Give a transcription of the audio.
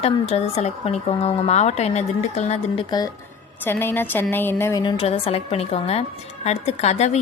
மாவட்டம்ன்றதை select பண்ணிக்கோங்க. உங்கள் மாவட்டம் என்ன, திண்டுக்கல்னா திண்டுக்கல், சென்னைனா சென்னை, என்ன வேணுன்றதை செலக்ட் பண்ணிக்கோங்க. அடுத்து கதவு.